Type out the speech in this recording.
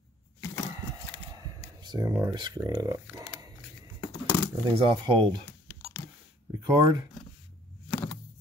See, I'm already screwing it up. Everything's off hold. Record.